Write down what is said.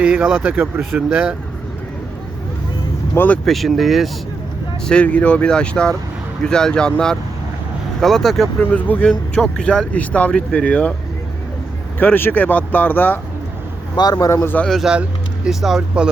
Galata Köprüsü'nde balık peşindeyiz. Sevgili hobidaşlar, güzel canlar. Galata Köprümüz bugün çok güzel istavrit veriyor. Karışık ebatlarda Marmara'mıza özel istavrit balığı.